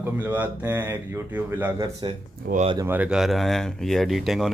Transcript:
आपको मिलवाते हैं एक यूट्यूब व्लॉगर से, वो आज हमारे घर आए हैं। ये एडिटिंग।